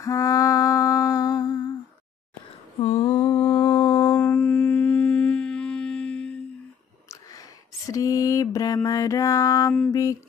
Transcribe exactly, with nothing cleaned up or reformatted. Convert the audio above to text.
Om Shri Bhramarambika.